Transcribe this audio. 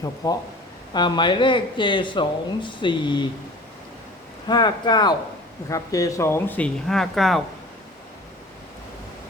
ฉพาะ หมายเลข J2459 นะครับ J2459